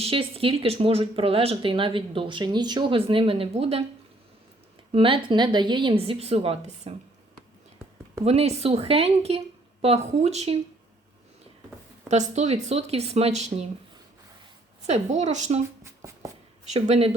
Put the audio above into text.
Ще стільки ж можуть пролежати і навіть довше. Нічого з ними не буде. Мед не дає їм зіпсуватися. Вони сухенькі, пахучі та 100% смачні. Це борошно, щоб ви не